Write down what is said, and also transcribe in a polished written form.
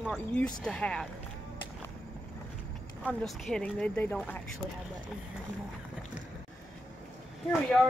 Mart used to have. I'm just kidding. They don't actually have that in here anymore. Here we are.